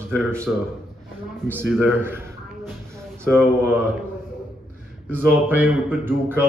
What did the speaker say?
There, so you can see there. So this is all painted. We put dual color.